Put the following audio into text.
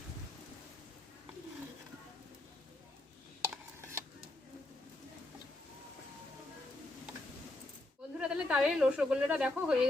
বন্ধুরা, তাহলে তালের রসগোল্লাটা দেখো হয়ে।